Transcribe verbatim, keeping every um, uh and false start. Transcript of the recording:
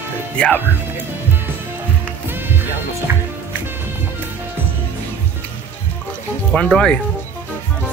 El diablo. ¿Cuánto hay?